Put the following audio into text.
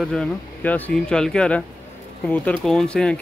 जो है ना क्या सीन चल क्या रहा है, कबूतर कौन से हैं।